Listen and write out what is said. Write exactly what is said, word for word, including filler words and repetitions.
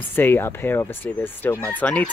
See up here, obviously there's still mud, so I need to